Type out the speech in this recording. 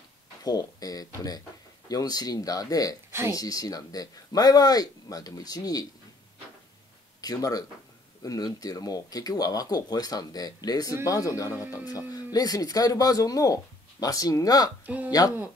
4、4シリンダーで 1000cc なんで、前はまあでも1290うんぬんっていうのも結局は枠を超えてたんで、レースバージョンではなかったんですが、レースに使えるバージョンのマシンがやっ